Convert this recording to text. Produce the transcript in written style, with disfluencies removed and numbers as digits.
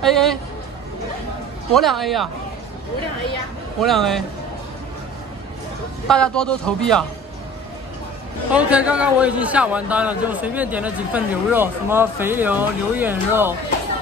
AA，我俩 A 呀。我俩 A 呀。我俩 A，大家多多投币啊。OK，刚刚我已经下完单了，就随便点了几份牛肉，什么肥牛、牛眼肉。